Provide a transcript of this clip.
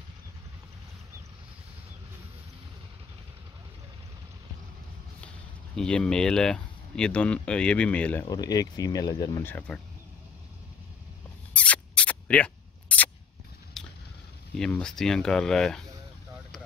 ये मेल है, ये दोनों, ये भी मेल है और एक फीमेल है जर्मन शेफर्ड। रिया ये मस्तियाँ कर रहा है।